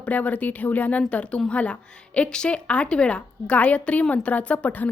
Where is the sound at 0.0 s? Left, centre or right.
Left.